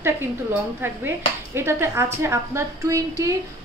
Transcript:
কিন্তু লং থাকবে। এটাতে আছে আপনার 20।